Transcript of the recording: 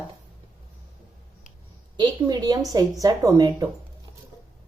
एक मीडियम साईजचा टोमॅटो.